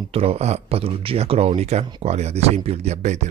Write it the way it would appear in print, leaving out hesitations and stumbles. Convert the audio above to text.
A patologia cronica, quale ad esempio il diabete.